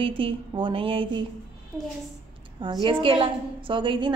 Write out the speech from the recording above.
थी, वो नहीं आई थी। यस। हाँ, ये इसके अलावा सो गई थी ना।